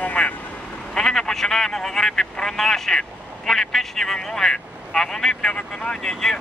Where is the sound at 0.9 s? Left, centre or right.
Centre.